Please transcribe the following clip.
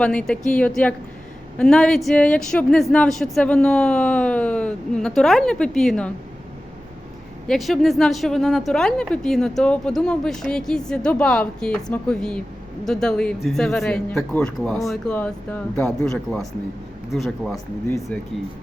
Такий, от як навіть якщо б не знав, що це воно, ну, натуральне пепіно. Якщо б не знав, що воно натуральне пепіно, то подумав би, що якісь добавки смакові додали в це варення. Також клас. Ой, клас, так. Да, дуже класний. Дуже класний. Дивіться, який.